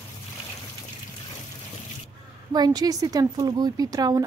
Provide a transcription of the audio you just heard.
وۄنۍ چھُ أسۍ ییٚتٮ۪ن پھُل گوٗپی ترٛاوُن۔